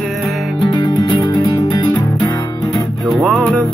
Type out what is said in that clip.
Don't wanna.